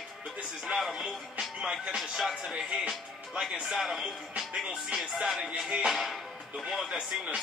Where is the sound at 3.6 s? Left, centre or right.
Centre.